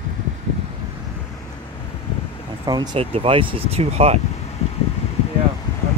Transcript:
My phone said device is too hot. Yeah.